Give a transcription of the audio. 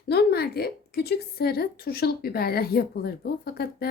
Normalde küçük sarı turşuluk biberden yapılır bu. Fakat ben